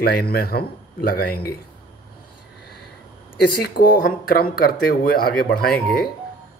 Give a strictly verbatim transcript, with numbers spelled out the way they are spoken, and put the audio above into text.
Line में हम लगाएंगे। इसी को हम क्रम करते हुए आगे बढ़ाएंगे।